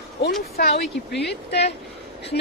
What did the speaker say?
Unauffällige Blüten.